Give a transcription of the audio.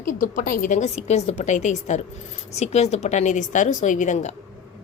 దుప్పటా ఈ విధంగా సీక్వెన్స్ దుప్పటా అయితే ఇస్తారు. సీక్వెన్స్ దుప్పటా అనేది ఇస్తారు. సో ఈ విధంగా.